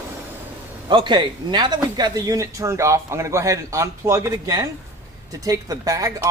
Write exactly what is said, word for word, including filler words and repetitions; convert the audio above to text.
Okay, now that we've got the unit turned off, I'm gonna go ahead and unplug it again to take the bag off.